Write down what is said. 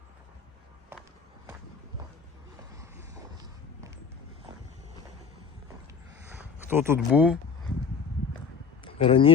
Хто тут був раніше?